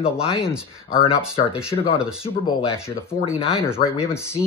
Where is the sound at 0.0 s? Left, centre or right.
Left.